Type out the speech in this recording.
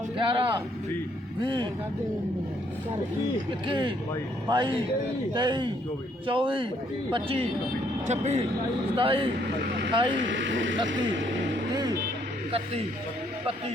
11, 20, 21, 22, 23, 24, 25, 26, 27, 28, 29, 30, 31, 32।